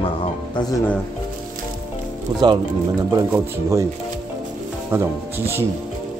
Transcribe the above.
嘛哈，但是呢，不知道你们能不能够体会那种机器。